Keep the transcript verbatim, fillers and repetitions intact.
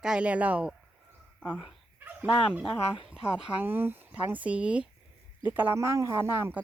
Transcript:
ใกล้แล้วเรา อ่า น้ำนะคะถ้าทั้งทั้งสี หรือกะละมังค่ะน้ำก็